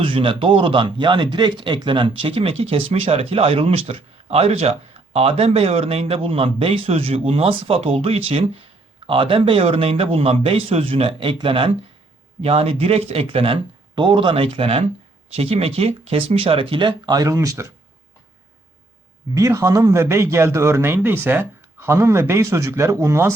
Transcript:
Sözcüğüne doğrudan yani direkt eklenen çekim eki kesme işaretiyle ayrılmıştır. Ayrıca Adem Bey örneğinde bulunan bey sözcüğü unvan sıfat olduğu için Adem Bey örneğinde bulunan bey sözcüğüne eklenen yani direkt eklenen, doğrudan eklenen çekim eki kesme işaretiyle ayrılmıştır. Bir hanım ve bey geldi örneğinde ise hanım ve bey sözcükleri unvan